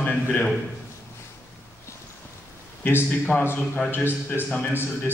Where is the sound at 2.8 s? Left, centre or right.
Left.